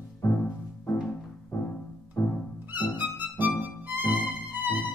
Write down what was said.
(no speech)